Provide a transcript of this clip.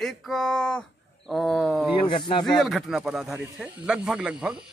एक रियल घटना पर आधारित है, लगभग।